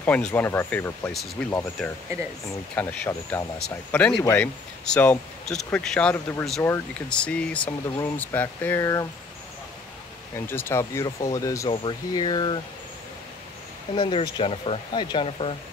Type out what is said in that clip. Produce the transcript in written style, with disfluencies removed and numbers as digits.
Point is one of our favorite places. We love it there. It is. And we kind of shut it down last night. But anyway, so just a quick shot of the resort. You can see some of the rooms back there and just how beautiful it is over here. And then there's Jennifer. Hi, Jennifer.